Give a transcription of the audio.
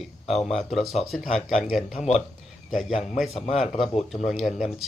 เอามาตรวจสอบเส้นทางการเงินทั้งหมด แต่ยังไม่สามารถระบุจำนวนเงินในบัญ